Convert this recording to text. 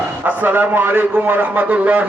আসসালামু আলাইকুম ওয়া রাহমাতুল্লাহি।